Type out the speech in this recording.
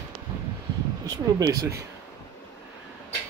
It's real basic.